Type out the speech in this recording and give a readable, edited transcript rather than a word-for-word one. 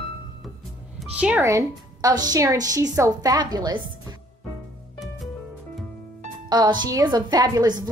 Sharon of Sharon She's So Fabulous. She is a fabulous.